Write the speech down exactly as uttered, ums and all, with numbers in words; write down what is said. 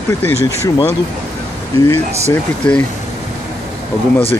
Sempre tem gente filmando e sempre tem algumas